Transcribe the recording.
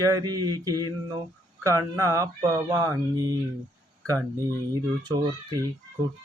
അരികിന്നു കണ്ണാപ്പ വാങ്ങി കണ്ണീരു ചോർത്തി.